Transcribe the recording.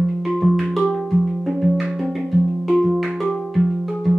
(no speech)